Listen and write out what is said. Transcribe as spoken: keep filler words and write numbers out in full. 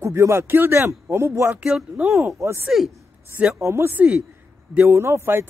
Biom a kill them, ɔmo boa kill no. Ɔsi sɛ ɔmo si they will not fight.